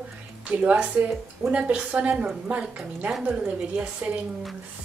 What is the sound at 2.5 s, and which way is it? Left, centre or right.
A woman's voice, right.